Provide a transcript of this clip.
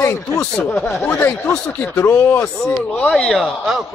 Dentuço, o Dentuço que trouxe. Aí, ó.